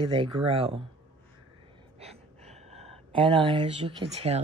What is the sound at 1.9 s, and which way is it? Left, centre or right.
Speech, centre.